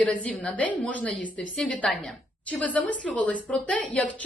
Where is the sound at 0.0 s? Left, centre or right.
Left.